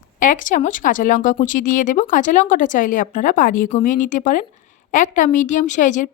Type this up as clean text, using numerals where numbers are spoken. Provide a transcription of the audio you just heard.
1 চামচ কাঁচা লঙ্কা কুচি দিয়ে দেবো। কাঁচা লঙ্কাটা চাইলে আপনারা বাড়িয়ে কমিয়ে নিতে পারেন। একটা মিডিয়াম সাইজের।